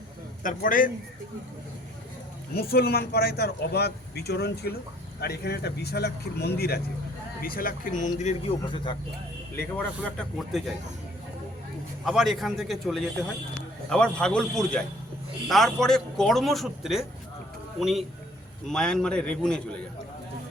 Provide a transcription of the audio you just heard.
তারপরে মুসলমান পাড়ায় তার অবাধ বিচরণ ছিল। আর এখানে একটা বিশালাক্ষীর মন্দির আছে, বিশালাক্ষীর মন্দিরের গিয়েও বসে থাকতো, লেখাপড়া খুব একটা করতে চাইত। আবার এখান থেকে চলে যেতে হয়, আবার ভাগলপুর যায়। তারপরে কর্মসূত্রে উনি মায়ানমারের রেগুনে চলে যান।